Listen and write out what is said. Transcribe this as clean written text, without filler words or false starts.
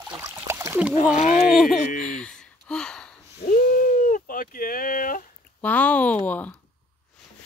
Wow. Nice. Ooh, fuck yeah. Wow.